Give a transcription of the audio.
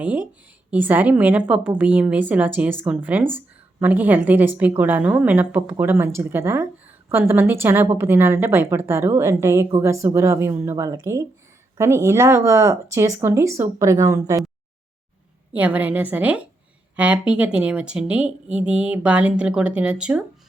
ఈసారి మినపప్పు బియ్యం వేసి ఇలా చేసుకోండి ఫ్రెండ్స్. మనకి హెల్తీ రెసిపీ కూడాను, మినప్పప్పు కూడా మంచిది కదా. కొంతమంది శనగపప్పు తినాలంటే భయపడతారు, అంటే ఎక్కువగా షుగర్ అవి ఉన్న వాళ్ళకి. కానీ ఇలా చేసుకోండి, సూపర్గా ఉంటాయి. ఎవరైనా సరే హ్యాపీగా తినేవచ్చండి. ఇది బాలింతలు కూడా తినొచ్చు.